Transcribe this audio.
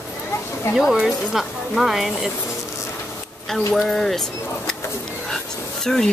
Yours is not mine, it's ours. 30.